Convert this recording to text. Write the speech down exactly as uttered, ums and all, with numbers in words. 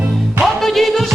От тоді душа.